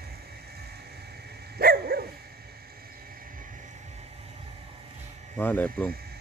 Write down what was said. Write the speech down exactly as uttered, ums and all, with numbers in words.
Quá đẹp luôn.